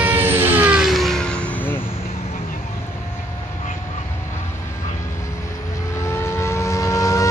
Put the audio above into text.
(no speech)